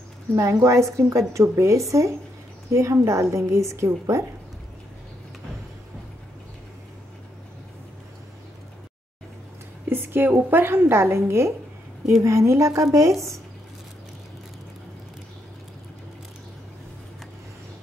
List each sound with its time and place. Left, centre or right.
0.4 s a woman's voice: right
9.8 s a woman's voice: right